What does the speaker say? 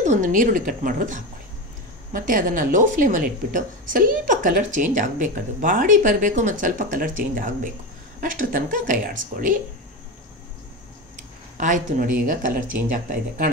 ಒಂದು ನೀರುಳ್ಳಿ ಕಟ್ ಮಾಡಿರೋದು ಹಾಕ್ಕೊಳ್ಳಿ. ಮತ್ತು ಅದನ್ನು ಲೋ ಫ್ಲೇಮಲ್ಲಿ ಇಟ್ಬಿಟ್ಟು ಸ್ವಲ್ಪ ಕಲರ್ ಚೇಂಜ್ ಆಗಬೇಕು, ಅದು ಬಾಡಿ ಬರಬೇಕು ಮತ್ತು ಸ್ವಲ್ಪ ಕಲರ್ ಚೇಂಜ್ ಆಗಬೇಕು. ಅಷ್ಟರ ತನಕ ಕೈ ಆಡಿಸ್ಕೊಳ್ಳಿ. ಆಯಿತು ನೋಡಿ, ಈಗ ಕಲರ್ ಚೇಂಜ್ ಆಗ್ತಾಯಿದೆ.